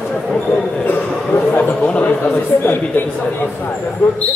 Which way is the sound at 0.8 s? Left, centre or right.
Left.